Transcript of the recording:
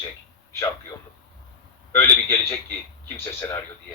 Şampiyonluk. Öyle bir gelecek ki kimse senaryo diye.